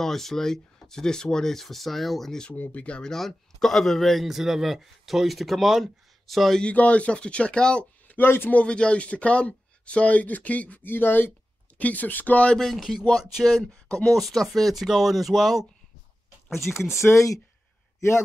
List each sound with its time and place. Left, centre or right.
0.0 s speech: centre
2.5 s speech: left
3.0 s a man's voice: centre
6.6 s speech: left
8.1 s a sound: left
8.6 s speech: centre
10.9 s speech: left
11.8 s speech: left
12.5 s a man's voice: centre
16.9 s speech: left